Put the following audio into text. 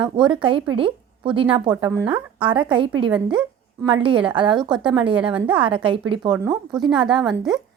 ஒரு கைப்பிடி புதினா போட்டோம்னா அரை கைப்பிடி வந்து மல்லி இலை, அதாவது கொத்தமல்லி இலை வந்து அரை கைப்பிடி போடணும். புதினா தான் வந்து.